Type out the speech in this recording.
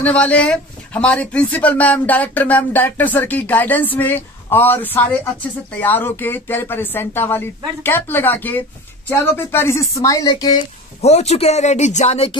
वाले हैं हमारे principal ma'am, director ma'am, director sir की गाइडेंस में, और सारे अच्छे से तैयार होके प्यारे प्यारे सेंटा वाली कैप लगा के चेहरों पे प्यारी सी स्माइल लेके हो चुके हैं रेडी जाने के।